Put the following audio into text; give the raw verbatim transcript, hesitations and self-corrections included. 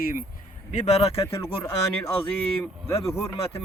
Bi bereketil Kur'anil azim ve bi hurmeti.